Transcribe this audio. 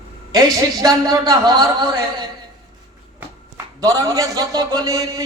এই সিদ্ধান্তটা হওয়ার পরে দরঙ্গে যত গলি।